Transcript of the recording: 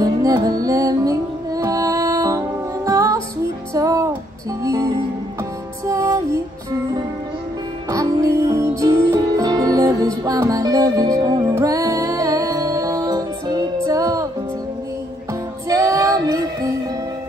You'll never let me down. And I'll sweet talk to you, tell you true. I need you. Your love is why my love is all around. Sweet talk to me, tell me things.